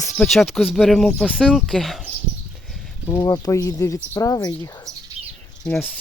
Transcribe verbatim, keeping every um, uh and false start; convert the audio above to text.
Спочатку зберемо посилки. Вова поїде, відправить їх. У нас.